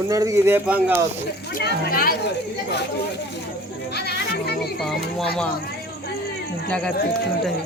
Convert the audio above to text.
ఉన్నది ఇదే పాము కావచ్చు. పాము మామ ఇంట్లో ఎట్లుంటుంది.